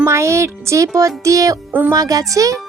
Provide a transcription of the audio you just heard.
মায়ের যে পথ দিয়ে উমা গেছে।